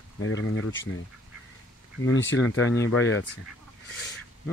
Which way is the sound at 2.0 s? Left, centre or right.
Left.